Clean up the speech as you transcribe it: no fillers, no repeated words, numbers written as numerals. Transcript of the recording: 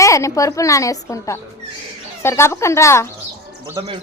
నేను పరుపులు నానేసుకుంటా. సరే, కపక్కన రా. బుడ్డ మీద.